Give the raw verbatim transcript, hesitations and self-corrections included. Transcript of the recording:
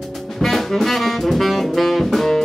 (no speech)